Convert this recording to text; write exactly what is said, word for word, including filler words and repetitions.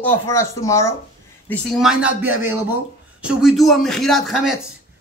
Offer us tomorrow. This thing might not be available. So we do a mechirat chametz.